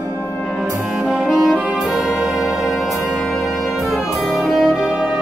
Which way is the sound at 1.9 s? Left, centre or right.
Centre.